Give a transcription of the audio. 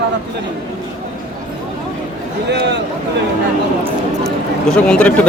দর্শক বন্ধুরা, একটু।